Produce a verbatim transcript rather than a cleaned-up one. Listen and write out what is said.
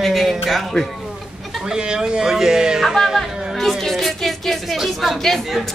Oh yeah, oh yeah. Oh yeah. Apa apa? Kiss, kiss, kiss, kiss, kiss, kiss, bang. Kiss.